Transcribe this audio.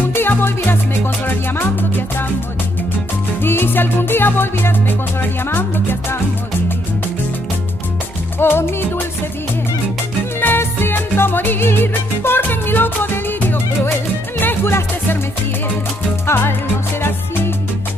Día volvieras, me consolaría amándote hasta morir. Y si algún día volvieras, me consolaría amándote hasta morir. Oh, mi dulce bien, me siento morir, porque en mi loco delirio cruel me juraste serme fiel. Al no ser así,